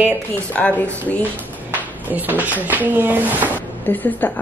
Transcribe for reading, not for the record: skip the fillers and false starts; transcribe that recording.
Headpiece, obviously, is what you're seeing. This is the